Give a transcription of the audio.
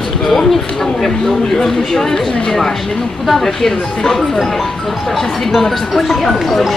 Помнится, там прям на улице. Возмущаются, наверное, или ну куда вообще с этим? Вот сейчас ребенок захочет там в туалет.